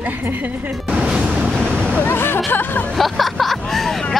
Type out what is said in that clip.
然